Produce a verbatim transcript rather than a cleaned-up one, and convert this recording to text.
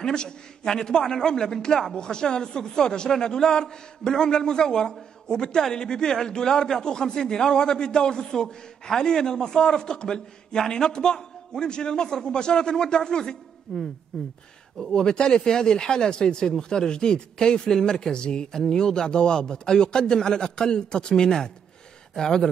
إحنا مش يعني طبعنا العملة بنتلاعب وخشينا للسوق السوداء شرينا دولار بالعملة المزورة، وبالتالي اللي بيبيع الدولار بيعطوه خمسين دينار وهذا بيتداول في السوق. حاليا المصارف تقبل، يعني نطبع ونمشي للمصرف مباشرة نودع فلوسي. مم. وبالتالي في هذه الحالة سيد سيد مختار الجديد، كيف للمركزي أن يوضع ضوابط أو يقدم على الأقل تطمينات؟ عذرا.